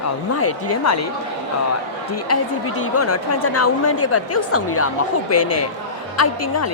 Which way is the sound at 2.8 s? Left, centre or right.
Left.